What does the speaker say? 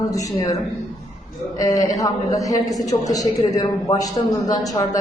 Düşünüyorum. Elhamdülillah herkese çok teşekkür ediyorum. Başta Nurdan Çardak.